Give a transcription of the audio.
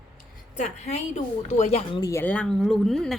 จะให้ดูตัวอย่างเหรียญลังลุ้นนะ